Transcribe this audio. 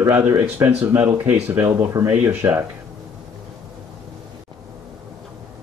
Rather expensive metal case available from Radio Shack.